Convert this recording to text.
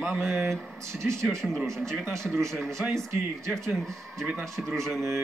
Mamy 38 drużyn, 19 drużyn żeńskich, dziewczyn, 19 drużyn.